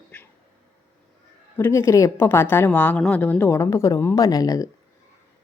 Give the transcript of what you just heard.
முருங்கைக்கீரை எப்போ பார்த்தாலும் வாங்கணும். அது வந்து உடம்புக்கு ரொம்ப நல்லது.